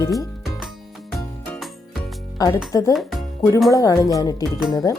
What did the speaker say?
അടുത്തത് കുരുമുളകാണ് ഞാൻ ഇട്ടിരിക്കുന്നത്.